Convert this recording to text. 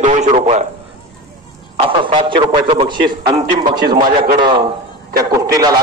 200 रुपये, असं 700 रुपयाचं बक्षीस, अंतिम बक्षीस माझ्याकडं त्या कुस्तीला.